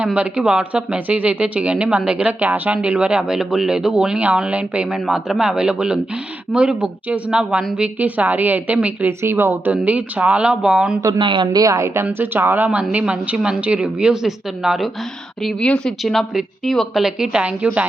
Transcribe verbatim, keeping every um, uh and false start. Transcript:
నెంబర్కి WhatsApp message అయితే చేయండి. మన దగ్గర cash on delivery available లేదు, only online payment మాత్రమే అవైలబుల్ ఉంది. మీరు బుక్ చేసిన వన్ వీక్కి శారీ అయితే మీకు రిసీవ్ అవుతుంది. చాలా బాగుంటున్నాయండి ఐటమ్స్. చాలామంది మంచి మంచి రివ్యూస్ ఇస్తున్నారు. రివ్యూస్ ఇచ్చిన ప్రతి ఒక్కరికి thank you. Thank.